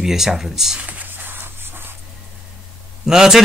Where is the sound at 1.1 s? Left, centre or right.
Right.